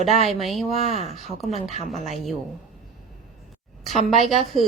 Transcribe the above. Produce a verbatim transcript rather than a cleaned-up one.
ได้ไหมว่าเขากำลังทำอะไรอยู่ คำใบ้ก็คือ